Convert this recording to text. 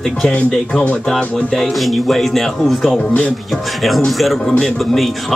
The game, they gonna die one day anyways. Now who's gonna remember you and who's gonna remember me?